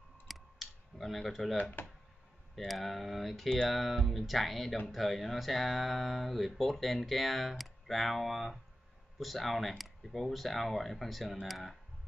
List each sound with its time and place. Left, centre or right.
0.3 s computer keyboard: centre
1.6 s speech: left
2.5 s speech: centre